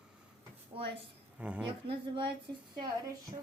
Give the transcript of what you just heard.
Ось, як називається ця расчоска.